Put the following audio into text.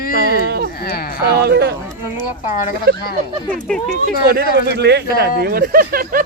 ต่อเลย เรารู้ว่าตายแล้วก็ต้องเข้า วันนี้ทำไมมึงเละขนาดนี้วะ